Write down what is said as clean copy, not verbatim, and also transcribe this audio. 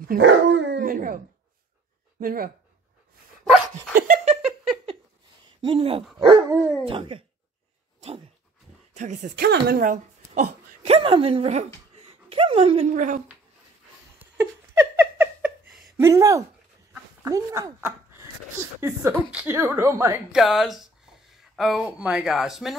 Monroe. Monroe. Monroe. Tonka. Tonka. Tonka says, come on, Monroe. Oh, come on, Monroe. Come on, Monroe. Monroe. Monroe. She's so cute. Oh my gosh. Oh my gosh. Monroe.